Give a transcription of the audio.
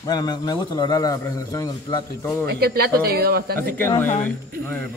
Bueno, me gusta la verdad la presentación, el plato y todo. Es que el plato te ayudó bastante. Así que 9, 9.